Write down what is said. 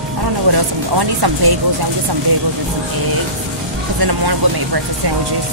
I don't know what else. Oh, I need some bagels. I'll get some bagels and some eggs. Because in the morning we'll make breakfast sandwiches.